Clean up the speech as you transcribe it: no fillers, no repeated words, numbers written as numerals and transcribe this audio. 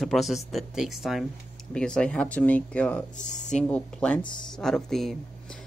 A process that takes time because I had to make single plants out of the